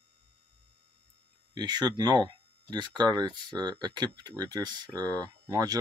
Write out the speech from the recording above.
You should know this car is equipped with this module.